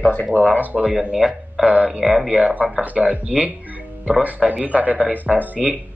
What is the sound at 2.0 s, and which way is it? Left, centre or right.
Speech, centre.